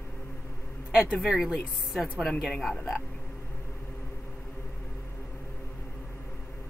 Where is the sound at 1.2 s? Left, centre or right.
Centre.